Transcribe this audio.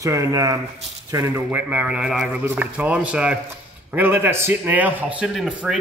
Turn into a wet marinade over a little bit of time. So I'm going to let that sit now. I'll sit it in the fridge.